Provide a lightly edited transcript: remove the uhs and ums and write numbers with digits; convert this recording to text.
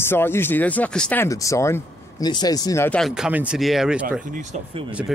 Site, usually there's like a standard sign, and it says, you know, don't come into the area. Right, can you stop filming me?